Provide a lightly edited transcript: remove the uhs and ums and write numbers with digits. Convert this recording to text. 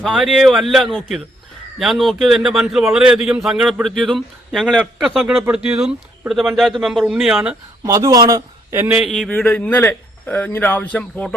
ഭാര്യയോ അല്ല നോക്കിയത്. ഞാൻ നോക്കിയത് എന്റെ മനസ്സിൽ വളരെയധികം സങ്കടപ്പെടുത്തിയതും ഞങ്ങളെയൊക്കെ സങ്കടപ്പെടുത്തിയതും ഇവിടുത്തെ പഞ്ചായത്ത് മെമ്പർ ഉണ്ണിയാണ്, മധുവാണ് എന്നെ ഈ വീട് ഇന്നലെ ഇങ്ങനെ ആവശ്യം ഫോട്ടോ.